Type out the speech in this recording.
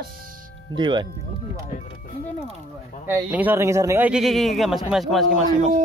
Ndi wae? Ning isor, ning isor ning. Oh, iki iki iki, Mas, Mas, Mas, Mas, Mas.